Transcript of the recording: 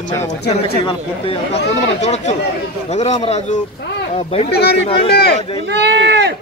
గంటకి ఇవాళ పూర్తి అవకాశం ఉంది. మనం చూడొచ్చు, రఘురామరాజు బయటకు వస్తున్నారు. జైలు నుంచి.